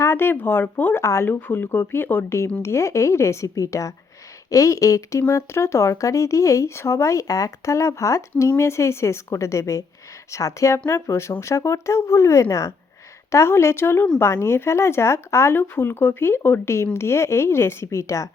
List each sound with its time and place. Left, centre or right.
0.0 s speech: left